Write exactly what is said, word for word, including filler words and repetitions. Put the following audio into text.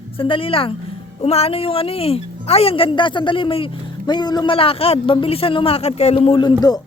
Sandali lang. Umaano yung ano eh. Ay, ang ganda. Sandali, may, may lumalakad. Mabilisan lumakad kaya lumulundo.